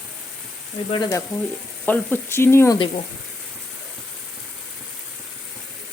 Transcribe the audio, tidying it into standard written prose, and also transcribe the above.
এবারে দেখো অল্প চিনিও দেবো।